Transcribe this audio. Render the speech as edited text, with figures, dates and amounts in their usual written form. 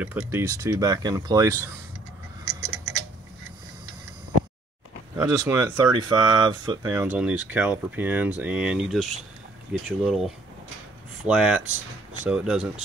To put these two back into place. I just went 35 foot-pounds on these caliper pins, and you just get your little flats so it doesn't